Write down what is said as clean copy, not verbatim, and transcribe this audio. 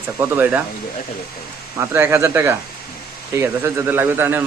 আচ্ছা, কত ভাই এটা? 1000 টাকা। মাত্র 1000 টাকা। ঠিক আছে দর্শক, যাদের লাগবে তারা।